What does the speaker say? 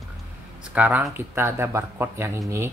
Sekarang kita ada barcode yang ini.